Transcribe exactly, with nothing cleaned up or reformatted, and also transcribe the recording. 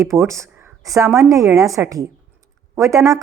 Reports सामान्य येण्यासाठी व त्यांना.